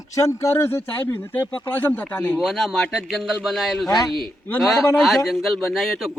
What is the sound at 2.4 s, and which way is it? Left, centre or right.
Speech, centre.